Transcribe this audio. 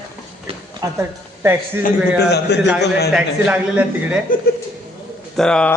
आता टॅक्सी लागले, टॅक्सी लागलेल्या आहेत तिकडे. तर.